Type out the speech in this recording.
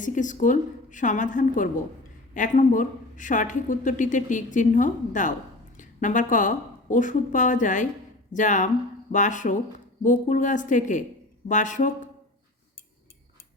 School সমাধান করব। 1 নম্বর, সঠিক উত্তরটিতে টিক চিহ্ন দাও। নাম্বার ক, ওষুধ পাওয়া যায় জাম, বাসক, বকুল গাছ থেকে। বাসক।